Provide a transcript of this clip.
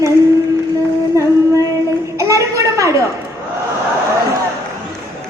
നമ്മൾ എല്ലാരും കൂടെ പാടുവോ?